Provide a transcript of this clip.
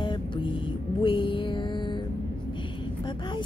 Everywhere. Bye bye.